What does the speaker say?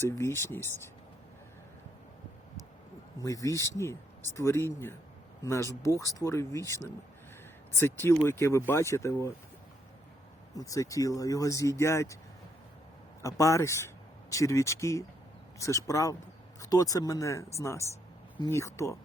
Це вічність. Ми вічні створіння. Наш Бог створив вічними. Це тіло, яке ви бачите, от, це тіло, його з'їдять опариш, черв'ячки. Це ж правда. Хто це мене з нас? Ніхто.